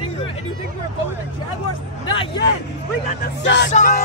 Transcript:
And you think we're going with the Jaguars? Not yet! We got the Suckers!